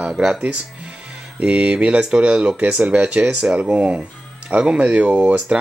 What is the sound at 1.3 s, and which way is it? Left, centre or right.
Speech, right.